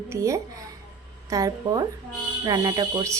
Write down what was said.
দিয়ে তারপর রান্নাটা করছি।